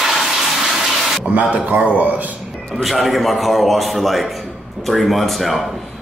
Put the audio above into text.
I'm at the car wash. I've been trying to get my car washed for like 3 months now.